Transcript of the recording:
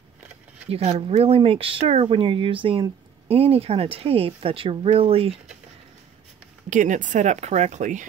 You got to really make sure when you're using any kind of tape that you're really getting it set up correctly.